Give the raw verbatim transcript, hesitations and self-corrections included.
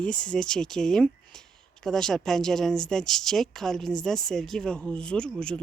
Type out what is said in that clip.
Size çekeyim. Arkadaşlar, pencerenizden çiçek, kalbinizden sevgi ve huzur, vücudunuzdan.